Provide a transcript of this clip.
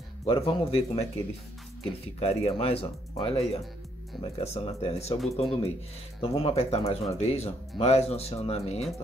Agora vamos ver como é que ele ficaria mais, ó. Olha aí, ó. Como é que é essa lanterna. Esse é o botão do meio. Então vamos apertar mais uma vez, ó. Mais um acionamento.